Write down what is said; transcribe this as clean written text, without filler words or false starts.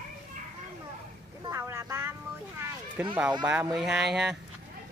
Kính bầu là 32. Kính bầu 32 ha.